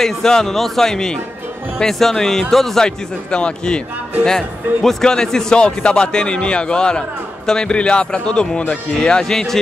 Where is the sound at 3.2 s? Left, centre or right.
Centre.